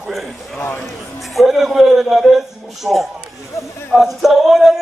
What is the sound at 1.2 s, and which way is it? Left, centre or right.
A man's voice, centre.